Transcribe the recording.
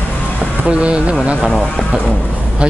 これで、でもなんかはい。